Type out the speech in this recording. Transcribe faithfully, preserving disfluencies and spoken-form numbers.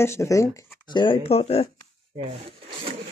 I think. Is that right, Potter? Yeah.